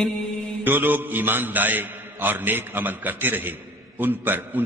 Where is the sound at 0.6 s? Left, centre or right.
Right.